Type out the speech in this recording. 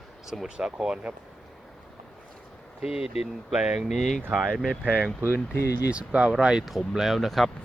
สมุทรสาครครับ ที่ดินแปลงนี้ขายไม่แพงพื้นที่ 29 ไร่ถมแล้วนะครับ